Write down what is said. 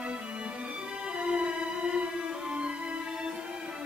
(no speech)